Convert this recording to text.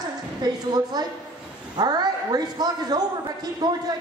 Pace, it looks like. All right, race clock is over, but keep going to that.